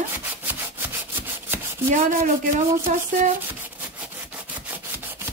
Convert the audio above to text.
Y ahora lo que vamos a hacer